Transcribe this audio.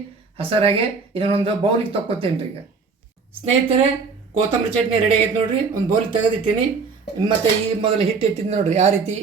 ಹಸರಾಗೆ ಇದನ್ನೊಂದು ಬೌಲಿಗೆ ತಕ್ಕೋತೇನೆ ರೀ. ಈಗ ಸ್ನೇಹಿತರೆ, ಕೊತ್ತಂಬರಿ ಚಟ್ನಿ ರೆಡಿ ಆಗೈತೆ ನೋಡ್ರಿ. ಒಂದು ಬೌಲಿಗೆ ತೆಗೆದಿಟ್ಟಿನಿ. ಮತ್ತು ಈ ಮೊದಲು ಹಿಟ್ಟು ಇಟ್ಟಿದ್ದು ನೋಡ್ರಿ, ಯಾವ ರೀತಿ.